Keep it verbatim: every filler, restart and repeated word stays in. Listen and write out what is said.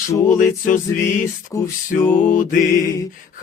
Чули цю звістку всюди.